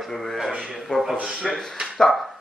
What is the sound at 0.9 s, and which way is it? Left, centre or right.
Speech, left.